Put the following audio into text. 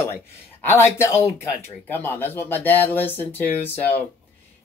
I like the old country. Come on, that's what my dad listened to, so.